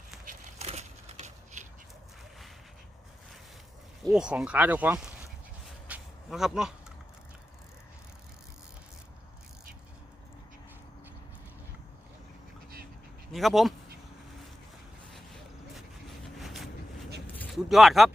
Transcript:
โอ้ของขาเจ้าของ นะครับเนาะ นี่ครับผม สุดยอดครับ